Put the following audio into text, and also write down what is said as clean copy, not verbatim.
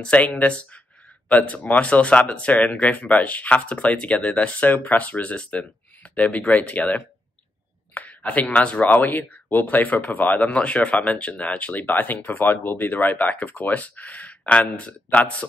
Saying this, but Marcel Sabitzer and Gravenberch have to play together. They're so press resistant. They'll be great together. I think Mazraoui will play for Pavard. I'm not sure if I mentioned that actually, but I think Pavard will be the right back, of course. And that's